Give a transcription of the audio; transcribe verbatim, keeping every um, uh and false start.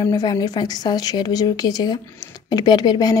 अपने family friends के साथ शेयर भी ज़रूर कीजिएगा। मेरी प्यारी प्यारी बहनें।